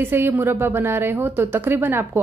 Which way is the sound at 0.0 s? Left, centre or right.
Right.